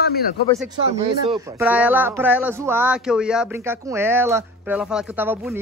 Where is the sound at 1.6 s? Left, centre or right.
Centre.